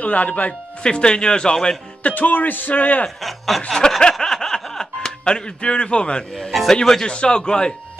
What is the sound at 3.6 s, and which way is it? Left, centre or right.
Speech, centre.